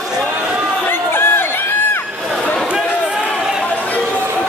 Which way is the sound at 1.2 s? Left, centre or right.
Left.